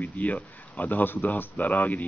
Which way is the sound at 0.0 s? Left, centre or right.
Left.